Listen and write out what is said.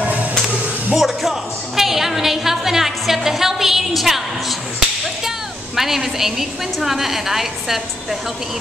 More to come. Hey, I'm Renee Huffman. I accept the Healthy Eating Challenge. Let's go! My name is Amy Quintana, and I accept the Healthy